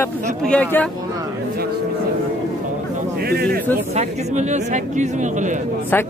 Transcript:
Jupiga aka? 8 million 800 ming qilyapti.